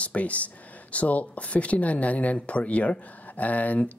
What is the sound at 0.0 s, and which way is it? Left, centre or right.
Speech, left.